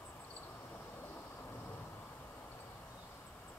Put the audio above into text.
(no speech)